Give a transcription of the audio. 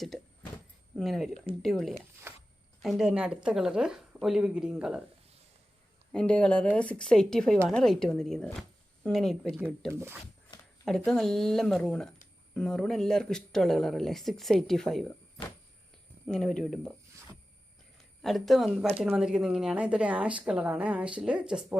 ഇട്ടിട്ട് ഇങ്ങനെ വരും, അടിപൊളിയാണ്. അതിന്റെ തന്നെ അടുത്ത colour olive green colour. അതിന്റെ കളറ് 685 ആണ് റേറ്റ് വന്നിരിക്കുന്നത്. ഇങ്ങനെ ആയിരിക്കും ഇട്ടുമ്പോൾ. അടുത്ത നല്ല മെറൂണ്. മെറൂൺ എല്ലാവർക്കും ഇഷ്ടമുള്ള കളറല്ലേ? 685. ഇങ്ങനെ വരും ഇടുമ്പോൾ. അടുത്ത പാറ്റേൺ വന്നിരിക്കുന്നത് ഇങ്ങനെയാണ്. ഇതൊരു ആഷ് കളറാണ്. ആഷിൽ ചെസ്റ്റ്.